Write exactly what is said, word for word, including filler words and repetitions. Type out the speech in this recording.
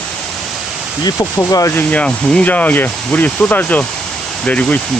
이 폭포가 아주 그냥 웅장하게 물이 쏟아져 내리고 있습니다.